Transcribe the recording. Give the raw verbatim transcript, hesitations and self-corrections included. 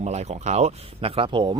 มาลัยของเขานะครับผม